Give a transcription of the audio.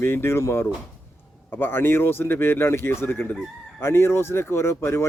മൈൻഡുകൾ മാറും. അപ്പോൾ ഹണി റോസിന്റെ പേരിലാണ് കേസ് എടുക്കേണ്ടത്. ഹണി റോസിനൊക്കെ ഓരോ പരിപാടി.